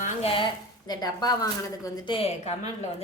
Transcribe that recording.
வாங்க, இந்த டப்பா வாங்கினதுக்கு வந்துட்டு கமெண்டில் வந்து.